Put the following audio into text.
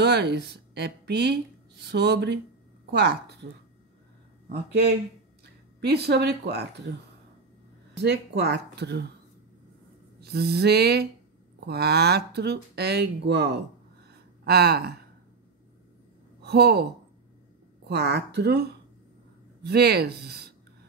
2 é pi sobre 4, ok? Pi sobre 4. Z4. Z4 é igual a Rho 4 vezes.